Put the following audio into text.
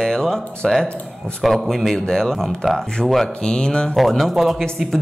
Dela, certo? Você coloca o e-mail dela, vamos tá, Joaquina. Ó, não coloque esse tipo.